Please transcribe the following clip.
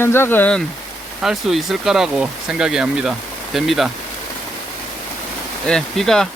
현작은 할 수 있을 거라고 생각이 됩니다. 예, 비가.